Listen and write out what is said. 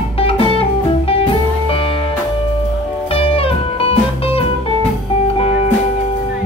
(no speech)